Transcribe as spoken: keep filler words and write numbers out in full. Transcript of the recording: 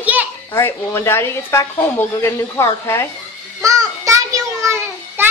All right, well, when Daddy gets back home, we'll go get a new car, okay? Mom, Daddy want.